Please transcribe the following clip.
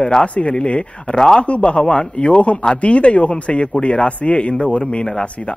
ராசிகளிலே ராகு பகவான் யோகம் அதீத யோகம் செய்யக்கூடிய ராசியே இந்த ஒரு மீன ராசி தான்.